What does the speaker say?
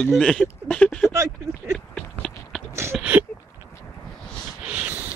Dagny.